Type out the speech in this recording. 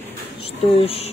Что еще?